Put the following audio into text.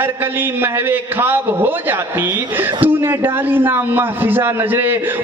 हर कली महवे खाब हो जाती। तूने डाली ना महफिजा नजरे।